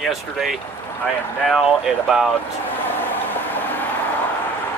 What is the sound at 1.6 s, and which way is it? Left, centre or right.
Speech, centre.